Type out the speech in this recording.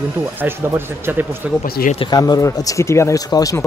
Imtuvas. Aišku, dabar čia taip užsukau pasižiūrėti kamerų ir atsakyti vieną jūsų klausimą.